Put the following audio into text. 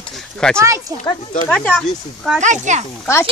Катя. Катя. Катя. Катя.